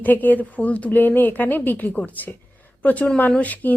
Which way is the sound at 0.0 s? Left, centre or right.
Left.